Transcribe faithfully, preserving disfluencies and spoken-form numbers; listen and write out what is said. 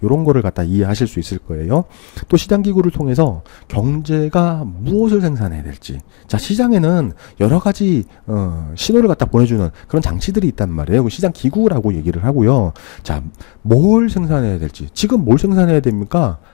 이런 거를 갖다 이해하실 수 있을 거예요. 또 시장기구를 통해서 경제가 무엇을 생산해야 될지. 자, 시장에는 여러 가지 어, 신호를 갖다 보내주는 그런 장치들이 있단 말이에요. 그 시장기구라고 얘기를 하고요. 자, 뭘 생산해야 될지. 지금 뭘 생산해야 됩니까?